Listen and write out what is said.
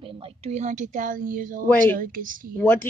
Been like 300,000 years old. Wait, so it gets to you. What?